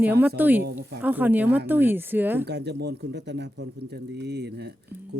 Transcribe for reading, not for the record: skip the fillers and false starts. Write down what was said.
เหนียวมาตุ้ย เอาข้าวเหนียวมาตุ้ยเสือ คุณการจมนคุณรัตนาพรคุณจันดีนะฮะคุณ